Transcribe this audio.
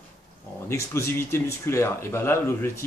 En explosivité musculaire. Et bien là, l'objectif